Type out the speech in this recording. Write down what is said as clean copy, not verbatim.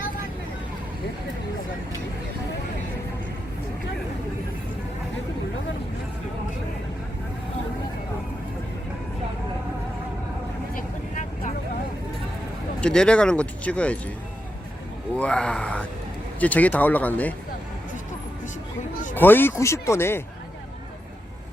이제 끝났다. 이제 내려가는 것도 찍어야지. 우와, 이제 저게 다 올라갔네. 거의 90도네.